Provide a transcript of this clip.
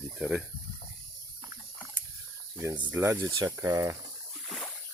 Litery. Więc dla dzieciaka.